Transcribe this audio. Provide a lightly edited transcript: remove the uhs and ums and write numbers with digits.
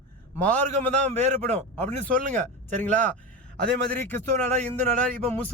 மார்க்கம் தான் வேறுபடும் அப்படின்னு சொல்லுங்க, சரிங்களா? அதே மாதிரி கிறிஸ்துவ நாடார், இந்து நாடார், இப்போ